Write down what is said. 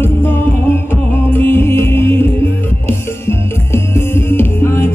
บ่มี